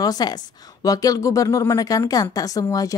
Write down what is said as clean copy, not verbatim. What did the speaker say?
Proses. Wakil Gubernur menekankan tak semua.